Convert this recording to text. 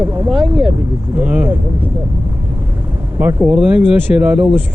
Ama aynı yerde geziyor. Evet. Sonuçta. Bak orada ne güzel şelale oluşmuş.